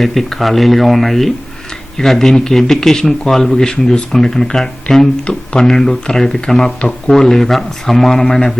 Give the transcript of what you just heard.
అయితే ఖాళీలుగా ఉన్నాయి. ఇక దీనికి ఎడ్యుకేషన్ క్వాలిఫికేషన్ చూసుకుంటే కనుక 10th, 12వ తరగతి కన్నా తక్కువ లేదా సమానమైన.